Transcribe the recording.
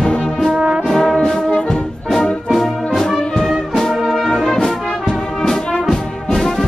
(no speech)